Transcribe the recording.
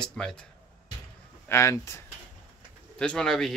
Nestmate. And this one over here.